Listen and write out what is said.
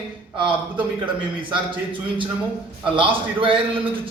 అద్భుతం ఇక్కడ మేము ఈసారి చూపించినాము. లాస్ట్ 20 ఏళ్ళ నుంచి.